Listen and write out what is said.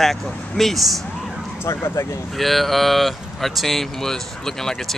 Tackle. Meese, talk about that game. Yeah, our team was looking like a team.